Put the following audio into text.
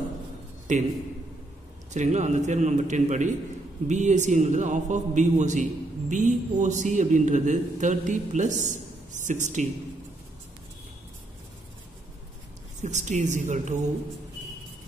10. சரிங்களா? அந்த theorem number 10 படி பிஏசிங்கிறது of of BOC. BOC அப்படின்றது 30 plus 60, 60 is equal to.